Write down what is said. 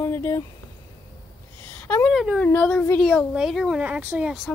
To do. I'm going to do another video later when I actually have something.